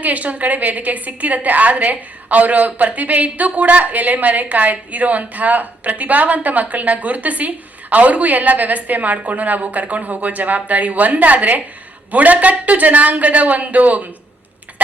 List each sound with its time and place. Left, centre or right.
0.0 s a woman's voice: right